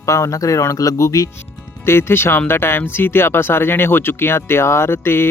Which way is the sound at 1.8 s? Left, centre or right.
Left.